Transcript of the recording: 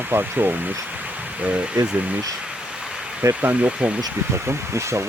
Parça olmuş, ezilmiş, hepten yok olmuş bir takım. İnşallah.